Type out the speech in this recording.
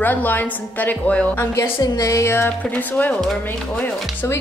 Red Line Synthetic Oil. I'm guessing they produce oil or make oil. So we